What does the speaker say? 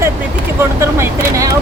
येत नाही, तिची कोणतर मैत्रीण आहे.